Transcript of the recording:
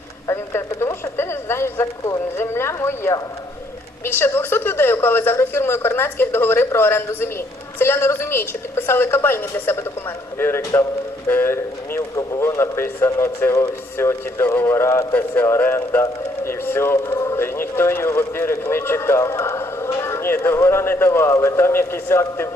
А він каже, тому що ти не знаєш закон, земля моя. Більше 200 людей уклали з агрофірмою Корнацьких договори про оренду землі. Селяни розуміють, що підписали кабальні для себе документи. Во-первых, там мілко було написано це все, ті договори, та ця оренда і все. І ніхто його, во-первых, не читав. Ні, договора не давали, там якісь акти.